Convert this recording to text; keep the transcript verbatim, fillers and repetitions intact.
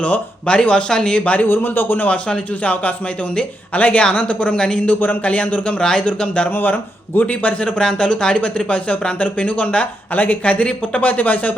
భారీ వర్షాల్ని, భారీ ఉరుములతో కూడిన వర్షాలను చూసే అవకాశం అయితే ఉంది. అలాగే అనంతపురం కానీ, హిందూపురం, కళ్యాణదుర్గం, రాయదుర్గం, ధర్మవరం, గూటి పరిసర ప్రాంతాలు, తాడిపత్రి పరిసర ప్రాంతాలు, పెనుగొండ, అలాగే కదిరి, పుట్టపర్తి పరిసర.